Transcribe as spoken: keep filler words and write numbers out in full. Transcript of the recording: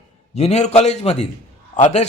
Junior कॉलेजमधील आदर्श.